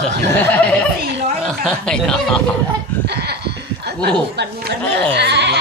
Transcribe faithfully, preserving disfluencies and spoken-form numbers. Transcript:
สี่ร้อยกว่าบาท กู ปั่นมือปั่นมือ